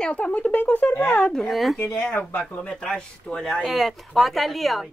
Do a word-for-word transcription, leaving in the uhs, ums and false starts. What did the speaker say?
Tá muito bem conservado, né? é, É porque ele é, a quilometragem, se tu olhar aí. É, ó, tá ali, ó.